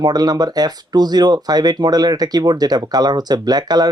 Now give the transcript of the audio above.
Model number F2058 মডেলের একটা keyboard, যেটা কালার হচ্ছে ব্ল্যাক কালার।